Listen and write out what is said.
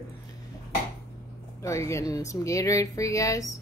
Oh, you're getting some Gatorade for you guys?